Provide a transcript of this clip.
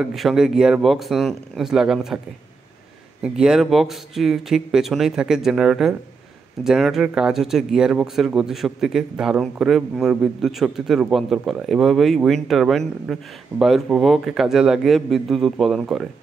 সঙ্গে gear box লাগানো থাকে। গিয়ার বক্স ঠিক পেছনেই থাকে জেনারেটর। জেনারেটরের কাজ হচ্ছে গিয়ার বক্সের গতিশক্তিকে ধারণ করে বিদ্যুৎ শক্তিতে রূপান্তর করা। এভাবেই উইন্ড টারবাইন বায়ুর প্রবাহকে কাজে লাগিয়ে বিদ্যুৎ উৎপাদন করে।